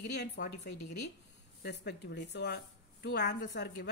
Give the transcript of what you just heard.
And 45 degree respectively. So two angles are given.